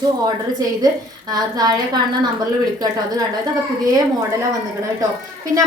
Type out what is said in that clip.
Order ചെയ്ത് താഴെ കാണുന്ന നമ്പറിൽ വിളിക്കുക കേട്ടോ. അത് കണ്ടോ, ഇതൊക്കെ പുതിയ മോഡലാണ് വന്നിരിക്കണത് കേട്ടോ. പിന്നെ.